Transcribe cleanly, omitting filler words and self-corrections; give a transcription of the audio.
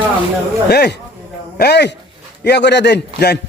এই এই ইয়া করে দেন যান।